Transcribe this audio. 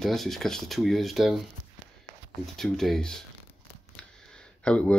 Does is cuts the 2 years down into 2 days. How it works.